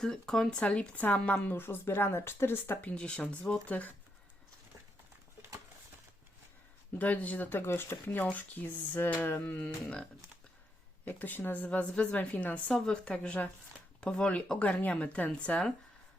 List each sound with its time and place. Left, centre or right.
0.0 s speech: centre
0.5 s a woman's voice: centre
1.5 s speech: left
2.8 s a woman's voice: centre
7.0 s speech: left
8.2 s a woman's voice: left
11.0 s a woman's voice: left
12.7 s a woman's voice: centre